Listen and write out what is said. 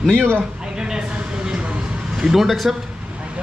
नहीं होगा? You don't accept?